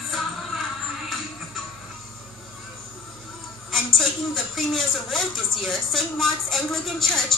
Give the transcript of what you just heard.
And taking the Premier's Award this year, St. Mark's Anglican Church.